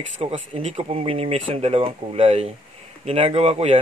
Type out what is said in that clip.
Hindi ko po minimix yung dalawang kulay. Ginagawa ko yan.